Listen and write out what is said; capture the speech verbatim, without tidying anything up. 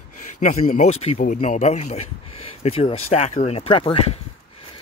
Nothing that most people would know about, but if you're a stacker and a prepper,